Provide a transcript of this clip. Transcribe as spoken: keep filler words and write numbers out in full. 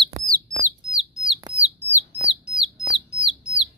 (no speech)